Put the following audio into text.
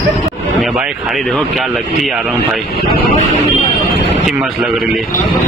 मैं भाई खाड़ी देखो क्या लगती है R15, कितनी मस्त लग रही है।